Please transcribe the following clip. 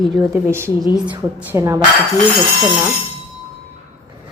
ভিডিওতে বেশি রিচ হচ্ছে না বা ভিউ হচ্ছে না।